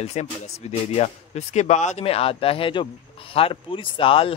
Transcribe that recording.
Calcium plus भी दे दिया। उसके बाद में आता है जो हर पूरी साल।